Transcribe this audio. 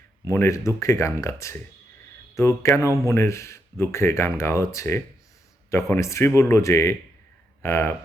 মনের দুঃখে গান গাচ্ছে। তো কেন মনের দুঃখে গান গাওয়া হচ্ছে? তখন স্ত্রী বলল যে,